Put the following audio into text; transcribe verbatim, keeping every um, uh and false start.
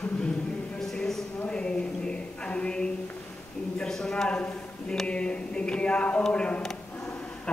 Aquest procés, no, de, de, a nivell personal de, de crear obra.